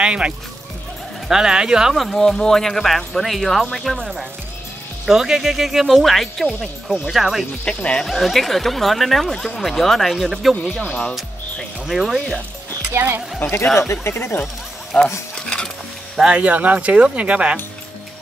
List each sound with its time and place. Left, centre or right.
0.0 s speech: centre
1.3 s speech: centre
7.6 s speech: centre
8.1 s speech: centre
10.9 s speech: centre
11.9 s speech: centre
12.9 s speech: right
13.4 s speech: left
14.4 s a sound: centre
16.2 s speech: centre